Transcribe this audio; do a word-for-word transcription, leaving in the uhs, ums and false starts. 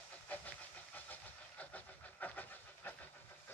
(no speech)